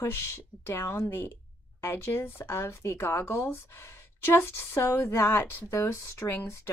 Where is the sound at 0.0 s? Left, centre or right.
Left.